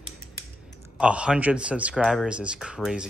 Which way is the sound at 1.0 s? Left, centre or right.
Centre.